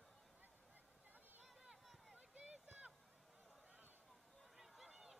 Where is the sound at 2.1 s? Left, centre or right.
Right.